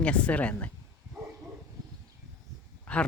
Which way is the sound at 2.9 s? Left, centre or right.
Centre.